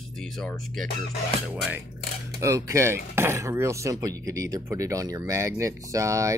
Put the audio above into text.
These are Skechers, by the way. Okay, real simple. You could either put it on your magnet side.